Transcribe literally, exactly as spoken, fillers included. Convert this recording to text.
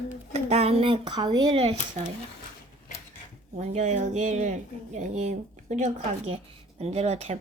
그 다음에 가위를 써요. 먼저 여기를 여기 뾰족하게 만들어 대.